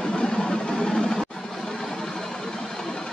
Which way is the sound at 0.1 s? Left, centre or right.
Left.